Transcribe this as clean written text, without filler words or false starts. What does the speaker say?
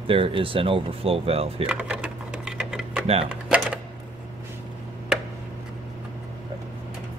There is an overflow valve here. Now,